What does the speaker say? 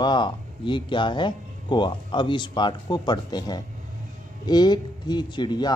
ये क्या है? कौवा। अब इस पाठ को पढ़ते हैं। एक थी चिड़िया।